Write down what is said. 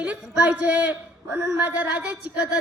केलीच पाहिजे, म्हणून माझ्या राजाची कदर.